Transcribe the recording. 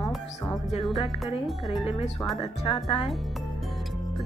सौंफ ज़रूर ऐड करें, करेले में स्वाद अच्छा आता है। तो।